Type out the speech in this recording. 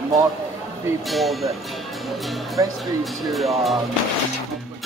Mock people that basically to.